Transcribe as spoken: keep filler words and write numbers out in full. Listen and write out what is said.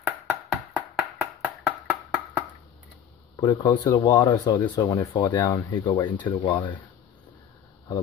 Put it close to the water so this way when it fall down, it go right into the water.